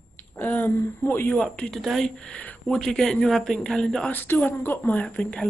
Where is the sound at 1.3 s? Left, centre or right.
Centre.